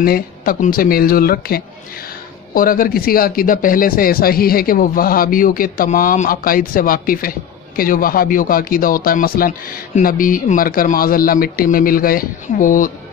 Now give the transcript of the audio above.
तक उनसे मेल जोल रखें। और अगर किसी का अकीदा पहले से ऐसा ही है कि वो वहाबियों के तमाम अकायद से वाकिफ़ है, कि जो वहाबियों का अकीदा होता है, मसलन नबी मरकर माज़अल्लाह मिट्टी में मिल गए, वो।